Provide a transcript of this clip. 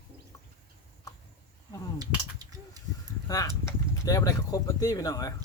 ฮะแกบ่ได้ก็ครบบ่ตี้พี่น้องเอ้ย